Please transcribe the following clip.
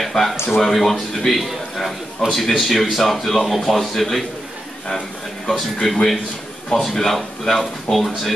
Back to where we wanted to be. Obviously this year we started a lot more positively and got some good wins, possibly without performances.